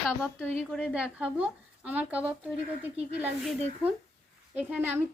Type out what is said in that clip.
কাবাব তৈরি করে দেখাবো। আমার কাবাব তৈরি করতে কী কী লাগছে দেখুন। এখানে আমি